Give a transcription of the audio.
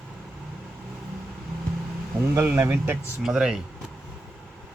உங்கள் நவீன் டெக்ஸ், மதுரை.